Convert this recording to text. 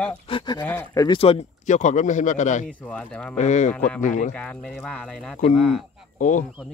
นะฮะ เห็นมีส่วนเกี่ยวของแล้วเห็นว่าก็ได้ มีสวนแต่ว่ามา กดหนึ่ง มาด้วยกันไม่ได้ว่าอะไรนะ คุณ แต่ว่า โอ้ คน